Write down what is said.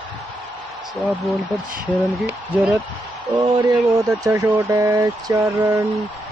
7 ball पर 6 run की जरूरत और ये बहुत अच्छा शॉट है, 4 रन।